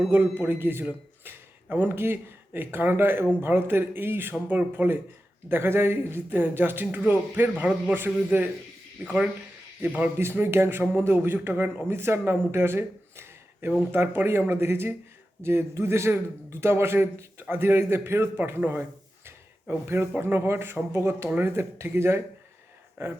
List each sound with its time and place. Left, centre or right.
0.1 s a man's voice: right
9.0 s speech: centre
10.2 s a man's voice: right